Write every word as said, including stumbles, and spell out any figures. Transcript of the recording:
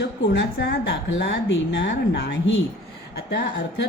कोणाचा दाखला देणार नाही. आता अर्थात.